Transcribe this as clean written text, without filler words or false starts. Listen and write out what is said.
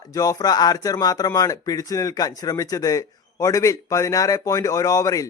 Jofra archer മാത്രമാണ് പിടിച്ചു നിൽക്കാൻ ശ്രമിച്ചത്. ഒടുവിൽ 16.1 ഓവറിൽ.